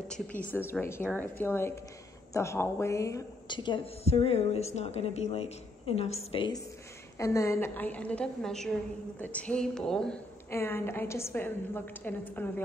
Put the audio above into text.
Two pieces right here. I feel like the hallway to get through is not going to be like enough space. And then I ended up measuring the table and I just went and looked and it's unavailable.